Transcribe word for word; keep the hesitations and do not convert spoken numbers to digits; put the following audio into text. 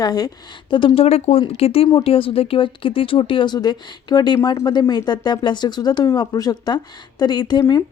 आहे. तर तुमच्याकडे कोण किती मोठी असू दे किंवा किती छोटी असू दे किंवा डीमार्टमध्ये मिळतात त्या प्लॅस्टिकसुद्धा तुम्ही वापरू शकता. तर इथे मी.